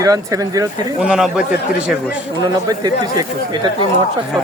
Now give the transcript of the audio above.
0703 89 33 21। 89 33 21। এটা কি হোয়াটসঅ্যাপ?